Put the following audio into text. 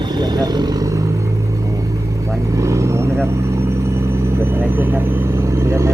เที่ยงครับ วันกี่โมงนะครับ เกิดอะไรขึ้นครับที่แล้ว